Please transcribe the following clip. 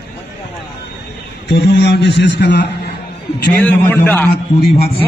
প্রথম রাউন্ডের শেষ খেলা জয় বাবা জগন্নাথ পুরী ভার্সেস।